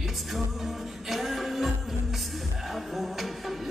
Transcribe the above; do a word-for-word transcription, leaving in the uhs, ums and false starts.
It's cold and lovers I won't.